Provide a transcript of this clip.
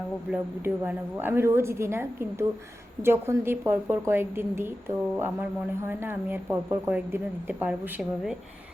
Blog video বানাবো। আমি রোজ দিই না, কিন্তু যখন দিই পরপর কয়েকদিন দিই। তো আমার মনে হয় না আমি আর পরপর কয়েকদিনও দিতে পারবো সেভাবে।